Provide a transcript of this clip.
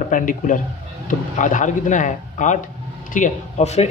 Perpendicular, तो आधार कितना है 8, ठीक है। और फिर।